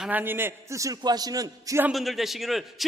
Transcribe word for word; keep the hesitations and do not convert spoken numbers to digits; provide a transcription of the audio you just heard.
하나님의 뜻을 구하시는 귀한 분들 되시기를.